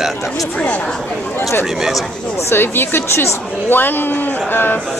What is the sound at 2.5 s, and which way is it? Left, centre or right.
Speech, left.